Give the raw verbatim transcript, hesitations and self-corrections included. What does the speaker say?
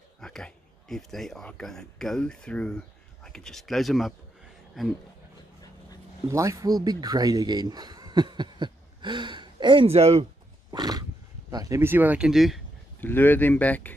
Okay, if they are gonna go through, I can just close them up and life will be great again. Enzo! Right, let me see what I can do to lure them back.